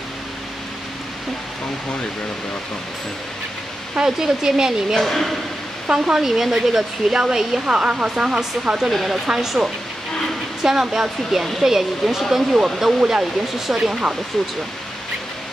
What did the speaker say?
方框里边的不要动。还有这个界面里面，方框里面的这个取料位1号、2号、3号、4号，这里面的参数，千万不要去点，这也已经是根据我们的物料已经是设定好的数值。